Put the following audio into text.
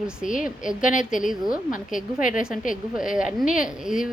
Egg అనేది తెలీదు మనకి. Egg fried rice అంటే ఎగ్ అన్నీ ఇది.